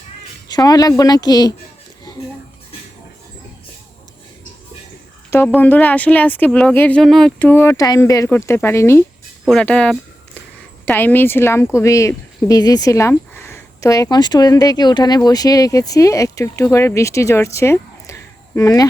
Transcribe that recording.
সময় লাগবো নাকি? তো বন্ধুরা, আসলে আজকে ব্লগের জন্য একটু টাইম বের করতে পারিনি, পুরাটা টাইমই ছিলাম, খুবই বিজি ছিলাম। তো এখন স্টুডেন্টদেরকে উঠানে বসিয়ে রেখেছি, একটু একটু করে বৃষ্টি ঝরছে, মানে।